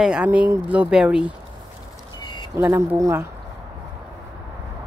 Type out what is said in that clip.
Ang aming blueberry. Wala nang bunga.